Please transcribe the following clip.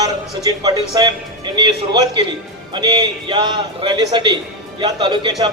सचिन पाटील साहेब यांनी सुरुवात केली आणि या रॅलीसाठी या तालुक्याच्या.